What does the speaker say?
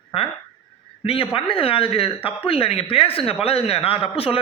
ஆ, நீங்கள் பண்ணுங்க, அதுக்கு தப்பு இல்லை. நீங்கள் பேசுங்க, பழகுங்க, நான் தப்பு சொல்ல.